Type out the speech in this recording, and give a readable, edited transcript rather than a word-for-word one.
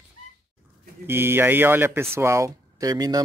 E aí, olha, pessoal, terminamos.